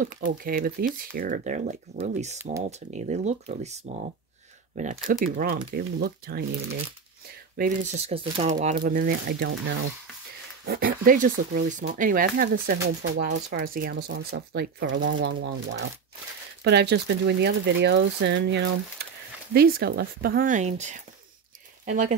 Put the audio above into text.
Look okay, but these here, they're like really small to me. They look really small. I mean, I could be wrong. They look tiny to me. Maybe it's just because there's not a lot of them in there. I don't know. They just look really small. Anyway, I've had this at home for a while as far as the Amazon stuff, like for a long, long, long while. But I've just been doing the other videos and, you know, these got left behind. And like I